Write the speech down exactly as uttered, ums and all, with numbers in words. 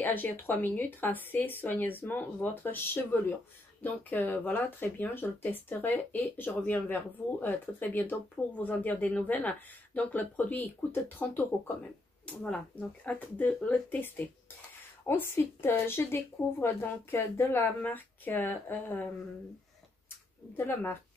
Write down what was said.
Agir trois minutes, rincez soigneusement votre chevelure. Donc euh, voilà, très bien, je le testerai et je reviens vers vous euh, très très bientôt pour vous en dire des nouvelles. Donc le produit, il coûte trente euros quand même. Voilà, donc hâte de le tester. Ensuite, euh, je découvre donc de la marque, euh, de la marque.